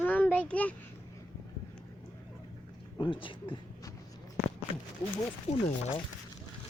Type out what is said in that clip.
Tamam, bekle. Çıktı. Bu ne ya?